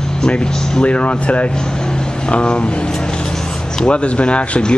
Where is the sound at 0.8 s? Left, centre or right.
Left.